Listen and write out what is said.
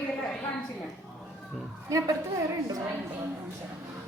കാണിച്ചില്ലേ? ഞാൻ അപ്പുറത്ത് വേറെ ഉണ്ട്.